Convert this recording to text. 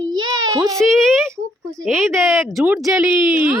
খুশি? খুব খুশি। এই দেখ জুট জেলি।